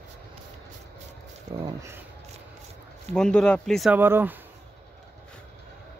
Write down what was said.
তো বন্ধুরা প্লিজ আবারও।